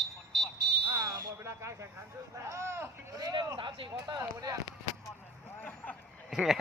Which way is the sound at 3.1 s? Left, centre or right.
Right.